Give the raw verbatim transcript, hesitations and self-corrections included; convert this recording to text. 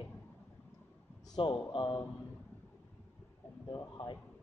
So um, handle height.